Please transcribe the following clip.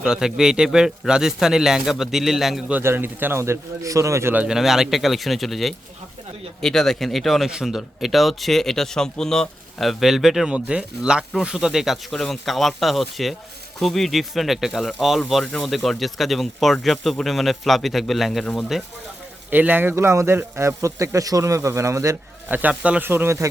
করা থাকবে। এই টাইপের রাজস্থানি লেহেঙ্গা বা দিল্লির লেহেঙ্গাগুলো যারা নিতে চান আমাদের শোরুমে চলে আসবেন। আমি আরেকটা কালেকশনে চলে যাই। এটা দেখেন, এটা অনেক সুন্দর। এটা হচ্ছে, এটা সম্পূর্ণ ভেলভেটের মধ্যে লাকনো সুতা দিয়ে কাজ করে এবং কালারটা হচ্ছে খুবই ডিফারেন্ট একটা কালার। অল বডিটার মধ্যে গর্জিয়াস কাজ এবং পর্যাপ্ত পরিমাণে ফ্লাপি থাকবে লেহেঙ্গাটার মধ্যে। এই লেহেঙ্গাগুলো আমাদের প্রত্যেকটা শোরুমে পাবেন। আমাদের চারতলা শোরুমে থাকবে।